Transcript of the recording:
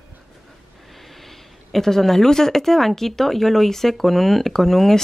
Estas son las luces. Este banquito yo lo hice con un